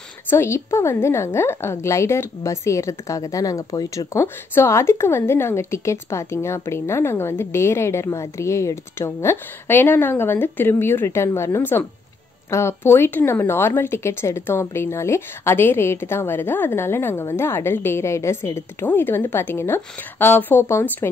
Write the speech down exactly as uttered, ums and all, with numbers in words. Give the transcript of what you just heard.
So இப்போ வந்து நாங்கள் கிளைடர் பஸ் ஏறுறதுக்காக தான் நாங்கள் போயிட்டுருக்கோம். ஸோ அதுக்கு வந்து நாங்கள் டிக்கெட்ஸ் பார்த்தீங்க அப்படின்னா நாங்கள் வந்து டே ரைடர் மாதிரியே எடுத்துட்டோங்க. ஏன்னா நாங்கள் வந்து திரும்பியும் ரிட்டர்ன் வரணும். ஸோ போயிட்டு நம்ம நார்மல் டிக்கெட்ஸ் எடுத்தோம் அப்படின்னாலே அதே ரேட்டு தான் வருது. அதனால நாங்கள் வந்து அடல்ட் டே ரைடர்ஸ் எடுத்துட்டோம். இது வந்து பார்த்தீங்கன்னா four pounds.